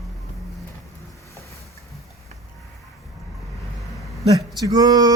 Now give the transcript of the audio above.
네, 지금.